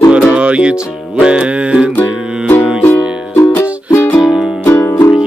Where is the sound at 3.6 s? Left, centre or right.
Left.